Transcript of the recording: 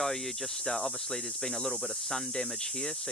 Show you just obviously there's been a little bit of sun damage here, so